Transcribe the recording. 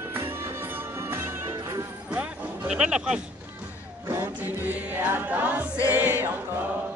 Ouais, c'est belle la phrase. Continuez à danser encore.